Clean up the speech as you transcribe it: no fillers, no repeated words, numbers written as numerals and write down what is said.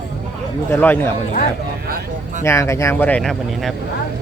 มีแต่ร้อยเนื้อวันนี้นะครับ ย่างกับย่างบ่ได้นะครับวันนี้นะครับ